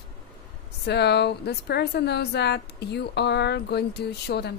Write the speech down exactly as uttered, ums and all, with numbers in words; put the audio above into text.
So this person knows that you are going to show them.